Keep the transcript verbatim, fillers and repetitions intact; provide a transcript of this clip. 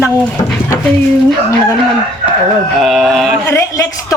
Ng, ito yung, ano naman. Ah, Re- Lex.